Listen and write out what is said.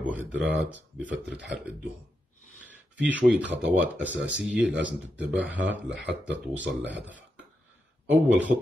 الكربوهيدرات بفترة حرق الدهون. في شوية خطوات أساسية لازم تتبعها لحتى توصل لهدفك. أول خطوة.